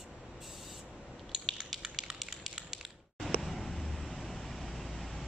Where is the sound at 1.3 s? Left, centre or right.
Centre.